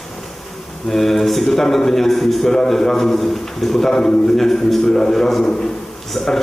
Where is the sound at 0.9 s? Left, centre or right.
Centre.